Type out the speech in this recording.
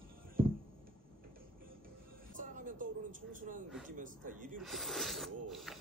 사랑하면 떠오르는 청순한 느낌의 스타 1위로 꼽혔죠.